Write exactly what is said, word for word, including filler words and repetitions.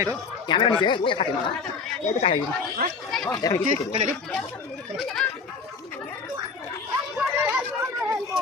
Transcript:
Camera নিচে ওই থাকে না, এই তো চাই এখন কি।